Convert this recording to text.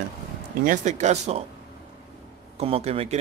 En este caso, como que me quieren.